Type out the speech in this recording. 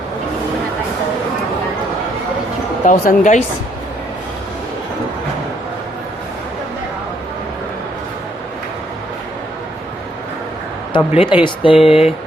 1,000, guys. Tablet ay este.